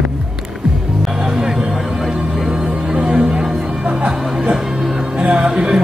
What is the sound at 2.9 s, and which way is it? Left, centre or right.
Music, right.